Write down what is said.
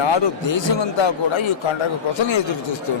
నాడు దేశమంతా కూడా ఈ పండగ కోసం ఎదురు చూస్తూ.